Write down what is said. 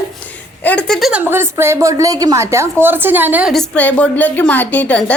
എടുത്തിട്ട് നമുക്കൊരു സ്പ്രേ ബോട്ടിലേക്ക് മാറ്റാം. കുറച്ച് ഞാൻ ഒരു സ്പ്രേ ബോട്ടിലേക്ക് മാറ്റിയിട്ടുണ്ട്.